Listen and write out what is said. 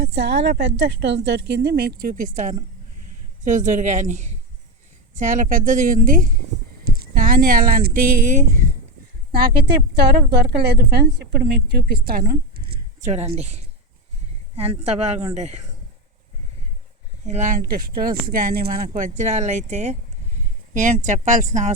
చాలా పెద్ద స్టోన్ దొరికింది, మీకు చూపిస్తాను చూదురు. కానీ చాలా పెద్దది ఉంది, కానీ అలాంటి నాకైతే ఇప్పటివరకు దొరకలేదు ఫ్రెండ్స్. ఇప్పుడు మీకు చూపిస్తాను చూడండి ఎంత బాగుండే ఇలాంటి స్టోన్స్. కానీ మనకు వజ్రాలు అయితే ఏం చెప్పాల్సిన అవసరం.